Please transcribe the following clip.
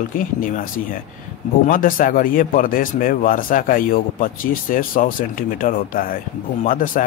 की निवासी है। भूमध्य सागरीय प्रदेश में वर्षा का योग 25 से 100 सेंटीमीटर होता है। भूमध्य।